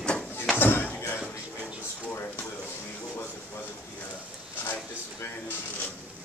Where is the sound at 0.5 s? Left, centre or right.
Left.